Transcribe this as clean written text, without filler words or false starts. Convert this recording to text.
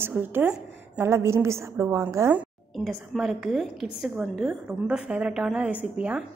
சொல்லிட்டு நல்லா விரும்பி சாப்பிடுவாங்க. இந்த சம்மருக்கு கிட்ஸுக்கு வந்து ரொம்ப ஃபேவரட்டான ரெசிபியாக.